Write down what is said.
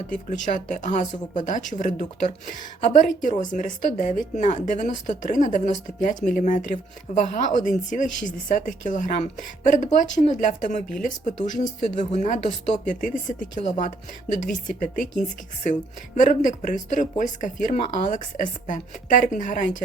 І включати газову подачу в редуктор. Габаритні розміри 109 на 93 на 95 мм, вага 1,6 кг. Передбачено для автомобілів з потужністю двигуна до 150 кВт до 205 кінських сил. Виробник пристрою – польська фірма Alex SP. Термін гарантії.